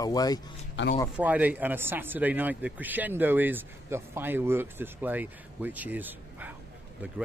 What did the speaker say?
Away. And on a Friday and a Saturday night, the crescendo is the fireworks display, which is, wow, the great.